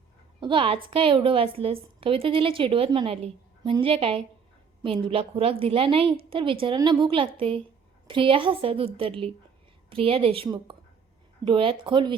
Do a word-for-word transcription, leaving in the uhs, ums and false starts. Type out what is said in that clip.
अगं, आज काय एवढं वाचलंस? कविता तिला चिडवत म्हणाली. म्हणजे काय? मेंदूला खुराक दिला नाही तर विचारांना भूक लागते, प्रिया हसत उत्तरली. प्रिया देशमुख. डोळ्यात खोल.